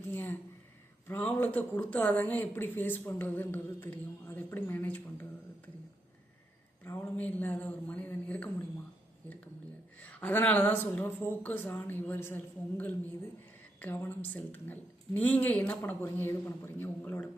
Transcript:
ப்ராப்ளத்தை கொடுத்தாதாங்க எப்படி ஃபேஸ் பண்ணுறதுன்றது தெரியும், அதை எப்படி மேனேஜ் பண்ணுறது தெரியும். ப்ராப்ளமே இல்லாத ஒரு மனிதன் இருக்க முடியுமா? இருக்க முடியாது. அதனால தான் சொல்கிறேன், focus on your self. உங்கள் மீது கவனம் செலுத்துங்கள். நீங்கள் என்ன பண்ண போகிறீங்க, எது பண்ண போகிறீங்க, உங்களோட.